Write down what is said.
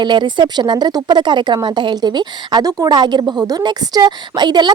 Reception ಅಂದರೆ ತುಪ್ಪದ ಕಾರ್ಯಕ್ರಮ ಅಂತ ಹೇಳ್ತೀವಿ, ಅದು ಕೂಡ ಆಗಿರಬಹುದು. ನೆಕ್ಸ್ಟ್ ಇದೆಲ್ಲ.